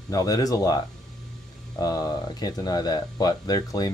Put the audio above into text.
Now that is a lot. I can't deny that, but they're claiming